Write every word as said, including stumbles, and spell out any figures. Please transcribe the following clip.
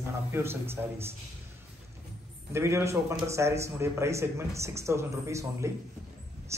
Pure silk sarees. இந்த வீடியோவில் show பண்ணுற சாரீஸ்னுடைய price segment six thousand rupees only.